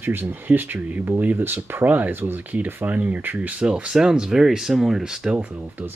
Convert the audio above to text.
In history who believed that surprise was the key to finding your true self. Sounds very similar to Stealth Elf, doesn't